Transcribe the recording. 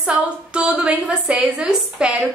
Pessoal, tudo bem com vocês? Eu espero